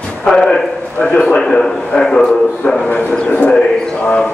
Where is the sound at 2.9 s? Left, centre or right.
Left.